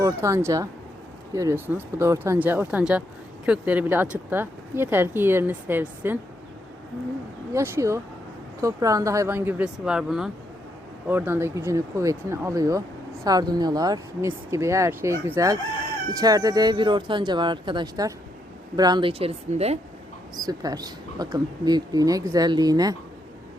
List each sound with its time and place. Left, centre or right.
0.0 s speech: centre
7.5 s speech: centre